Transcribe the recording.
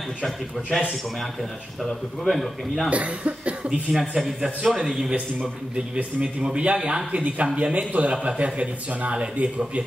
Certi processi, come anche nella città da cui provengo, che è Milano, di finanziarizzazione degli investimenti immobiliari, anche di cambiamento della platea tradizionale dei proprietari.